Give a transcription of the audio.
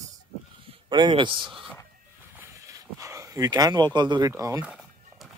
But anyways, we can walk all the way down.